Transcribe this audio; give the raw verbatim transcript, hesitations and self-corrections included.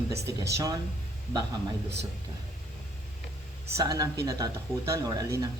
Investigasyon, baka may lusot ka. Saan ang kinatatakutan or alin ang